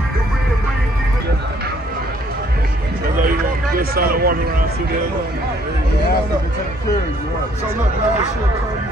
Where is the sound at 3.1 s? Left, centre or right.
Right.